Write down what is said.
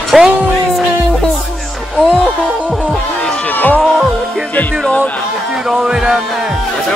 Oh! Oh! Oh! Look at the dude all the way down there.